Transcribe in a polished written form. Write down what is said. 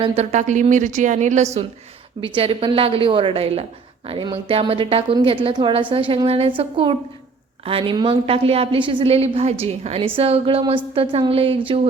नंतर टाकली मिरची आणि लसूण. बिचारी पण लागली ओरडायला. आणि मग त्यामध्ये टाकून घेतलं थोडासा शेंगदाण्याचा कूट आणि मग टाकली आपली शिजलेली भाजी आणि सगळं मस्त चांगलं एकजीव.